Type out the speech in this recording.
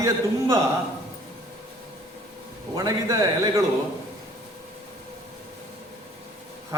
ತುಂಬ ಒಣಗಿದ ಎಲೆಗಳು.